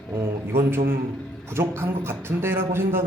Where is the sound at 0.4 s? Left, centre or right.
Right.